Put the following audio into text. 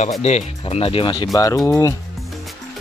Pak D, karena dia masih baru.